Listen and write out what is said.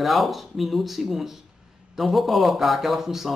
Graus, minutos, segundos. Então, vou colocar aquela função.